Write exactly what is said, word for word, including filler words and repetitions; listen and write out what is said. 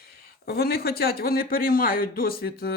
Вони хочуть, вони переймають досвід.